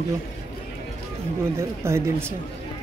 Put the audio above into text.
Thank you तहे दिल से।